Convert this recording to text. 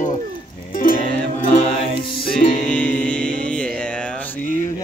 MIC, yeah. See you.